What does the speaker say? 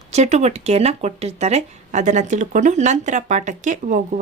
ಚಟುವಟಿಕೆಯನ್ನು ಕೊಟ್ಟಿರ್ತಾರೆ. ಅದನ್ನು ತಿಳ್ಕೊಂಡು ನಂತರ ಪಾಠಕ್ಕೆ ಹೋಗುವ.